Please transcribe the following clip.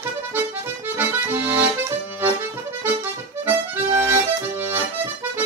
(no speech)